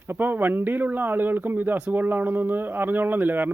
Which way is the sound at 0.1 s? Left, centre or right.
Right.